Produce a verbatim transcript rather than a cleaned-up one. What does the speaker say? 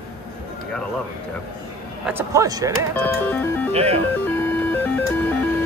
You gotta love them, Kev. That's a push, isn't it? That's a push. Yeah.